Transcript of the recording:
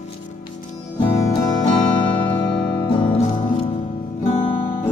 (no speech)